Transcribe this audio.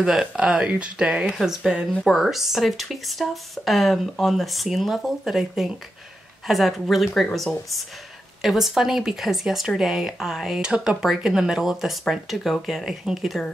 That each day has been worse, but I've tweaked stuff on the scene level that I think has had really great results. It was funny because yesterday I took a break in the middle of the sprint to go get, I think, either